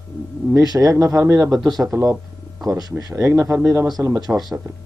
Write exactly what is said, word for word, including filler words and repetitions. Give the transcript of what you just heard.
می‌شه یک نفر می‌ره به دو سطل آب کارش می‌شه، یک نفر می‌ره مثلا به چهار سطل.